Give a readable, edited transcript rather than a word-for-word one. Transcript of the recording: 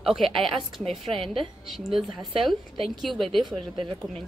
Okay, I asked my friend, she knows herself. Thank you by the way for the recommendation.